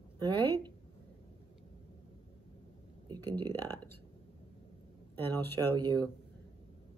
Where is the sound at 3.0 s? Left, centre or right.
Centre.